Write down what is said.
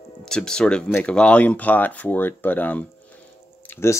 to sort of make a volume pot for it, but this